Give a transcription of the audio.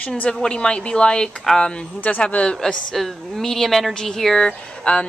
Of what he might be like. He does have a medium energy here.